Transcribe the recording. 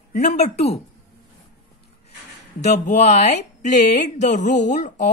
Number 2, the boy played the role of